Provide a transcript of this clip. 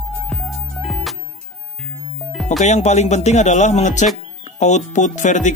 Oke, yang paling penting adalah mengecek output vertikal.